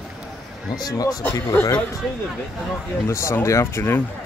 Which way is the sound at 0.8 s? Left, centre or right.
Left.